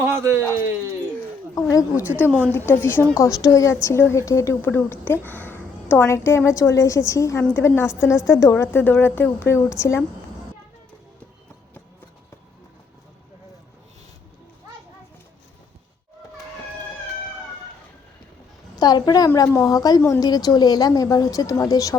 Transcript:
অনেক উঁচুতে মন্দিরটা, ভীষণ কষ্ট হয়ে যাচ্ছিলো হেঁটে হেঁটে উপরে উঠতে। তো অনেকটাই আমরা চলে এসেছি। আমি তো এবার নাচতে নাচতে দৌড়াতে দৌড়াতে উপরে উঠছিলাম। তারপরে আমরা মহাকাল মন্দিরে চলে এলাম। এবার হচ্ছে তোমাদের সব।